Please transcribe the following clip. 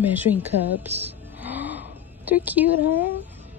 Measuring cups. They're cute, huh?